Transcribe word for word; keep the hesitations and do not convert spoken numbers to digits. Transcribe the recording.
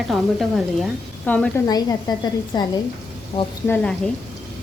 Tomato घालूया. Tomato नाही घातला तरी चालेल, ऑप्शनल आहे.